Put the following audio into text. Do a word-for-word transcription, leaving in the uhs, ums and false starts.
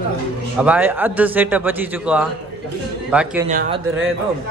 अब भाई अधु सेटअप अची चुको आहे, बाक़ी अञा अधु रहे थो।